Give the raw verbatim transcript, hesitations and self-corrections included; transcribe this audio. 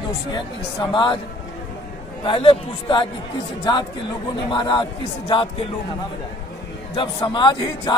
दोषी है कि समाज पहले पूछता है कि किस जात के लोगों ने मारा, किस जात के लोगों ने। जब समाज ही जात।